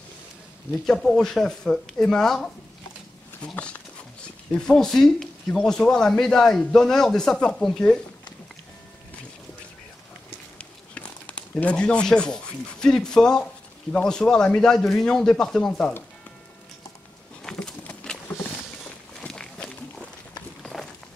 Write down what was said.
Les caporaux-chefs Aymar et Foncy qui vont recevoir la médaille d'honneur des sapeurs-pompiers. Et l'adjudant-chef Philippe Faure qui va recevoir la médaille de l'Union départementale.